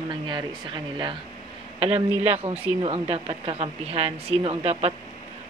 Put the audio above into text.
Nangyari sa kanila. Alam nila kung sino ang dapat kakampihan, sino ang dapat.